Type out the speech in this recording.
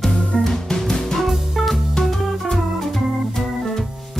(no speech)